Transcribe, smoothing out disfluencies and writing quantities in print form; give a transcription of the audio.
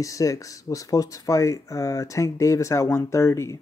Was supposed to fight Tank Davis at 130.